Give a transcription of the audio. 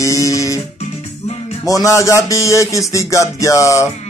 Μόνο αγάπη έχεις στην καρδιά.